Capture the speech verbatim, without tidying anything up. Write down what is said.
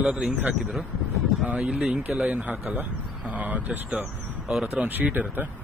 ಎಲ್ಲಾದ್ರೂ ಇಂಕ್ ಹಾಕಿದ್ರು. ಆ, ಇಲ್ಲಿ ಇಂಕ್ ಎಲ್ಲ ಏನು ಹಾಕಲ್ಲ, ಜಸ್ಟ್ ಅವ್ರ ಹತ್ರ ಒಂದು ಶೀಟ್ ಇರುತ್ತೆ.